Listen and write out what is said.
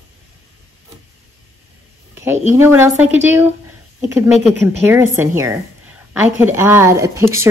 Okay, you know what else I could do? I could make a comparison here. I could add a picture.